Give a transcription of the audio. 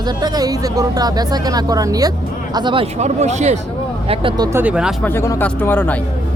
হাজার টাকা এই যে গরুটা বেচা কেনা করার নিয়ে। আচ্ছা ভাই, সর্বশেষ একটা তথ্য দিবেন, আশপাশে কোনো কাস্টমারও নাই।